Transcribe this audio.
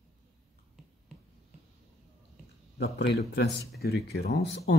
D'après le principe de récurrence, on